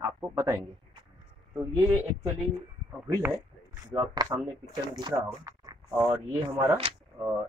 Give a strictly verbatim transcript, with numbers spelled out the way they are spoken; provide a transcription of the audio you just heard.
आपको बताएंगे। तो ये एक्चुअली व्हील है जो आपको सामने पिक्चर में दिख रहा होगा, और ये हमारा